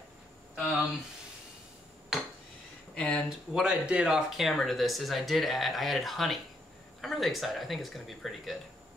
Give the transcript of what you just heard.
And what I did off camera to this is I added honey. I'm really excited. I think it's going to be pretty good.